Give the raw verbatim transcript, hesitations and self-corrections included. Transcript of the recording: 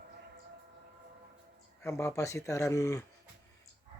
આ બાપા સીતારામ.